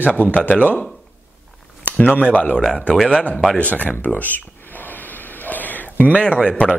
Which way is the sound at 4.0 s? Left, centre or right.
Left.